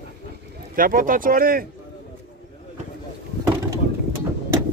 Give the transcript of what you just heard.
Gap ochib yuboring.